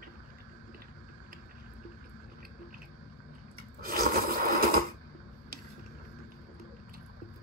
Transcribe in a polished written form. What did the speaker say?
(no speech)